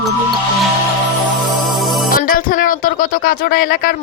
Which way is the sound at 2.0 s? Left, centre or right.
Left.